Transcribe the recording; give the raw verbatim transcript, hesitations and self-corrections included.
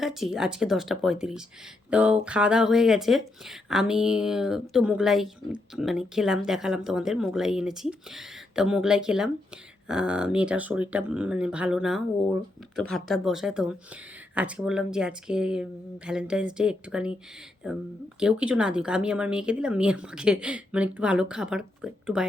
খাচ্ছি আজকে দশটা পঁয়ত্রিশ। তো খাওয়া দাওয়া হয়ে গেছে। আমি তো মোগলাই মানে খেলাম, দেখালাম তোমাদের, মোগলাই এনেছি, তো মোগলাই খেলাম। মেয়েটার শরীরটা মানে ভালো না, ও তো ভাত টাত বসায়। তো আজকে বললাম যে আজকে ভ্যালেন্টাইন্স ডে, একটুখানি কেউ কিছু না দিক, আমি আমার মেয়েকে দিলাম, মেয়ে আমাকে মানে একটু ভালো খাবার একটু বাইরে।